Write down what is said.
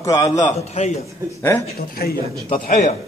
على الله. تضحية. إيه؟ تضحية. تضحية.